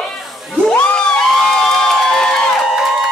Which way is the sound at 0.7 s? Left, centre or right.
Centre.